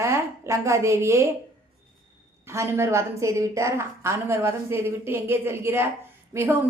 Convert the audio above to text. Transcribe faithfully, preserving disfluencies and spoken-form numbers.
லங்காதேவியை ஹனுமர் வதம் செய்து விட்டார். ஹனுமர் வதம் செய்துவிட்டு எங்கே செல்கிறார்? மிகவும்.